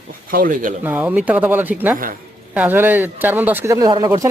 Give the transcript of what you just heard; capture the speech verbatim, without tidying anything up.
Foul হয়ে গেল। না, ও মিথ্যা কথা বলা ঠিক না। হ্যাঁ। আসলে চার মন দশ কেজি আপনি ধারণা করছেন।